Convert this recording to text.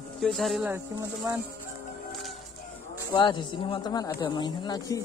Yuk cari lagi teman-teman. Wah, di sini teman-teman ada mainan lagi.